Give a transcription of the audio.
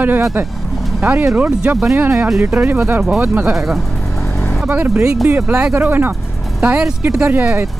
हो जाता है यार। ये रोड जब बनेगा ना यार, लिटरली बता रहा हूँ, बहुत मज़ा आएगा। अब अगर ब्रेक भी अप्लाई करोगे ना, टायर स्किड कर जाएगा।